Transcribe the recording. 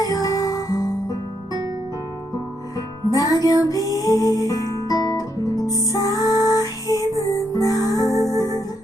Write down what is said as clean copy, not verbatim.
낙엽이 쌓이는 날.